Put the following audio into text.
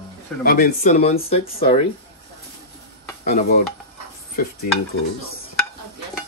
Cinnamon. I mean cinnamon sticks, sorry. And about 15 cloves.